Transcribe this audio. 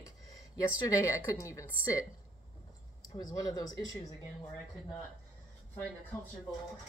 Yesterday I couldn't even sit. It was one of those issues again where I could not find a comfortable